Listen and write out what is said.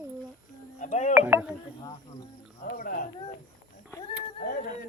এই দেখেন।